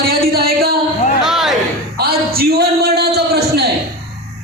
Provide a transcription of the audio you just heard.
मर्यादित आहे का? आज जीवन मरणाचा प्रश्न आहे.